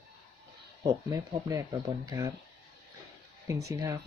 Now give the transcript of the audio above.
6 ไม่พบในอักบนครับ 1 สิงหา